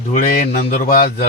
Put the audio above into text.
Dhule, Nandurbar.